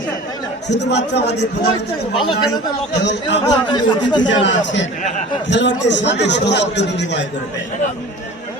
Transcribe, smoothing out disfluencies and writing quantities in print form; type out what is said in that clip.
শুধুমাত্র আমাদের প্রধান অতিথি মহোদয় এবং আমন্ত্রিত অতিথি যারা আছেন, খেলোয়াড়দের সাথে সৌহার্দ্য বিনিময় করবেন।